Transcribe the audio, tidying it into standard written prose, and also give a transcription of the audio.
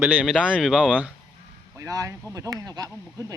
ไปเลยไม่ได้มีเปล่าวะ ไปได้ผมไปตรงนี้นะกะผมขึ้นไป